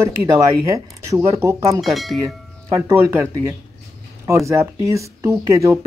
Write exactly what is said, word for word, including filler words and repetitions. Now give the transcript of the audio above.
की दवाई है, शुगर को कम करती है, कंट्रोल करती है। और ज़ैप्टीज़ टू के जो।